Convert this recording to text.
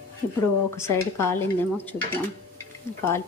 ఇప్పుడు ఒక సైడ్ కాలిందేమో చూద్దాం.